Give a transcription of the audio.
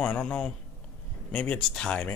I don't know. Maybe it's tied.